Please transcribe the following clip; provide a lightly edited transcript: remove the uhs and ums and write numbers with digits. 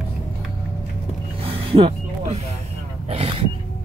Store back, huh?